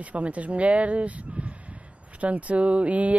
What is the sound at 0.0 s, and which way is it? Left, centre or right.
Speech, right.